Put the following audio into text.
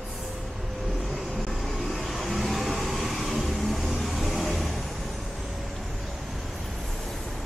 (no speech)